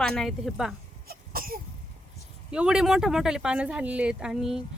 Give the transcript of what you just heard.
पानं आहेत हे पहा, एवढे मोठ्या मोठाले पानं झालेले आहेत. आणि